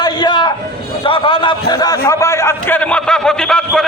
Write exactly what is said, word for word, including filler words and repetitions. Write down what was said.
যখন আপনারা সবাই আজকের মতো প্রতিবাদ করে।